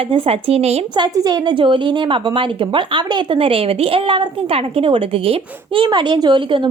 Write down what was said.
സച്ചിനെയും സച്ചി ചെയ്യുന്ന ജോലിനെയും അപമാനിക്കുമ്പോൾ അവിടെ എത്തുന്ന രേവതി എല്ലാവർക്കും കണക്കിന് കൊടുക്കുകയും ഈ മടിയൻ ജോലിക്കൊന്നും